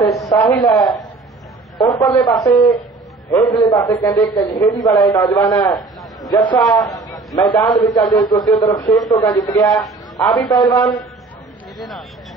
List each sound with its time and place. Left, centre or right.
0.0 s a sound: centre
0.3 s a man's voice: centre
1.8 s a man's voice: centre